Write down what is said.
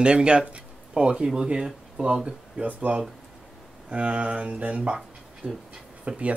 And then we got power cable here, plug, US plug, and then back to for the PS.